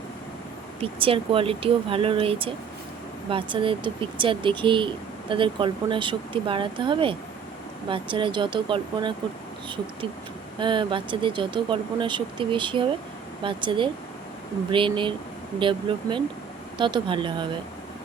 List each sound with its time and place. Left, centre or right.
0.8 s speech: right
10.6 s speech: centre